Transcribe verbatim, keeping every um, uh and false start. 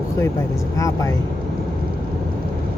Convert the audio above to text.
เคยไปก็สิพาไป